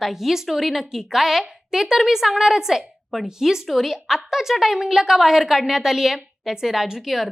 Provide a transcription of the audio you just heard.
आता ही स्टोरी नक्की काय आहे ते तर मी सांगणारच आहे, पण ही स्टोरी आत्ताच्या टायमिंगला का बाहेर काढण्यात आली आहे, त्याचे राजकीय